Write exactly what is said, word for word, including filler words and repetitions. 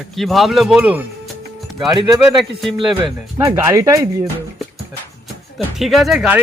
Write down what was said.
কি ভাবলে বলুন, গাড়ি দেবে নাকি সিম নেবেন? না, গাড়িটাই দিয়ে দেবো। তো ঠিক আছে, গাড়ি।